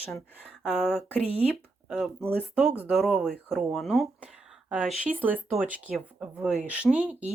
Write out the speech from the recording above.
Кріп, листок здоровий хрону, 6 листочків вишні.